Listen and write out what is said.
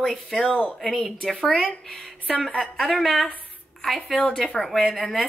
Really feel any different. Some other masks I feel different with, and this